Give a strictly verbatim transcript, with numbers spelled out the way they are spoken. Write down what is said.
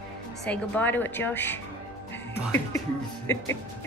Say goodbye to it, Josh. Bye, tooth.